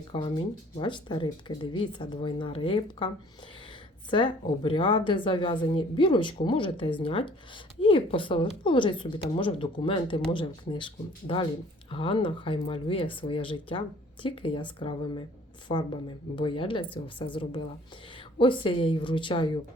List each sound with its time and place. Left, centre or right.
0.1 s speech: centre
4.1 s speech: centre